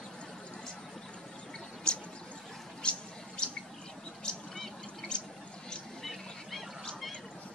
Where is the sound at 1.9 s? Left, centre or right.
Left.